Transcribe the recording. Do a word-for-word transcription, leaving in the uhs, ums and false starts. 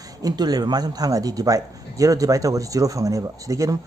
ꯏꯟꯇꯨ ꯂꯩꯕ ꯃꯥ ꯁꯨꯝ ꯊꯥꯡꯉꯛꯑꯗꯤ divide zero divide ꯇꯧꯕꯗꯤ ꯖꯦꯔꯣ ꯐꯪꯒꯅꯦꯕ ꯁꯤꯗꯒꯤ ꯑꯗꯨꯝ।